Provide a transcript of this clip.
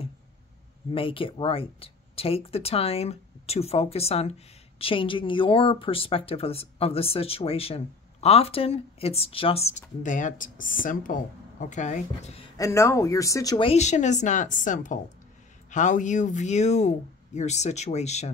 Make it right. Take the time to focus on changing your perspective of the situation. Often, it's just that simple, okay? And no, your situation is not simple. How you view your situation.